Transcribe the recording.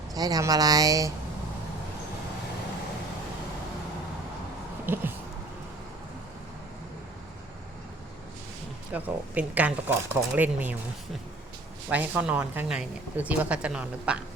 ใช้ทำอะไร ก็เป็นการประกอบของเล่นแมว ไว้ให้เขานอนข้างในเนี่ย ดูซิว่าเขาจะนอนหรือเปล่า